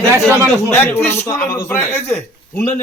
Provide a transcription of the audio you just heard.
একটি স্কুল প্রায় এই যে।